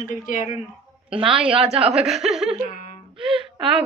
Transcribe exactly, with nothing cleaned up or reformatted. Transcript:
ना ही आ जावेगा। आओ।